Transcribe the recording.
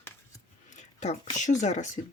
Так, що зараз відбувається?